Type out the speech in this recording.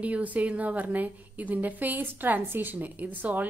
Use ചെയ്യുന്ന പറഞ്ഞ ഇതിന്റെ ഫേസ് ട്രാൻസിഷന്. ഇത് സോളിഡ്.